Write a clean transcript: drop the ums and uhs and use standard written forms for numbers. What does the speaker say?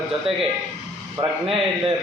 ಜೊತೆಗೆ ಪ್ರಜ್ಞೆ ಇಲ್ಲದೆ.